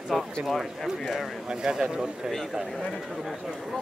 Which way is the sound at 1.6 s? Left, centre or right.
Right.